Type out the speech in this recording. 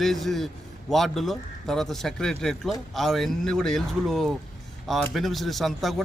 Village వార్డులో, తర్వాత సెక్రటరియట్లో అవన్నీ కూడా ఎలిజిబుల్ బెనిఫిషరీస్ అంతా కూడా.